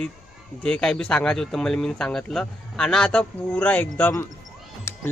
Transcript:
जे काही बी सांगायचं होतं मला मी सांगितलं. आणि आता पुरा एकदम.